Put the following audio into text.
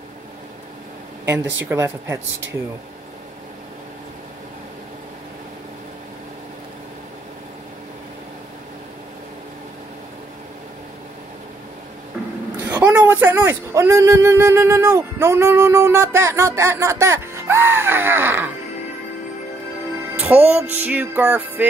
And The Secret Life of Pets 2. Oh no, what's that noise? Oh no, no, no, no, no, no, no, no, no, no, no, not that, not that, not that. Ah! Told you, Garfield.